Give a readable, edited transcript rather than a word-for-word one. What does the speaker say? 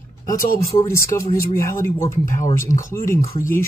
That's all before we discover his reality warping powers, including creation.